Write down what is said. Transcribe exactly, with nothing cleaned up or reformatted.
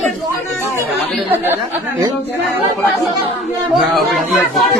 না।